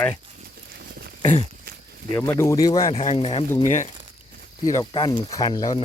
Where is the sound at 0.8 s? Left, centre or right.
Right.